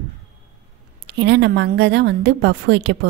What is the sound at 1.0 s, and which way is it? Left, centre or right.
A woman's voice, right.